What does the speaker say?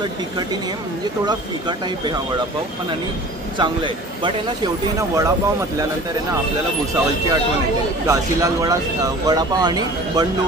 तिखटी नाही आहे, म्हणजे थोडा फिका टाईप आहे हा वडापाव, पण आणि चांगलं आहे. बट आहे ना, शेवटी आहे ना, वडापाव म्हटल्यानंतर आहे ना आपल्याला भुसावलची आठवण येते. घासीलाल वडापाव आणि बंडू.